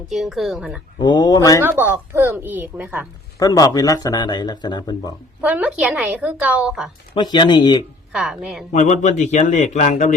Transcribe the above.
จึงครึ่งหั่นน่ะ โอ้ เพิ่นมาบอกเพิ่มอีกไหมค่ะ เพิ่นบอกเป็นลักษณะใด ลักษณะเพิ่นบอก เพิ่นมาเขียนให้คือเก่าค่ะ มาเขียนให้อีก ค่ะ แม่น หมายว่าเพิ่นสิเขียนเลขล่างกับ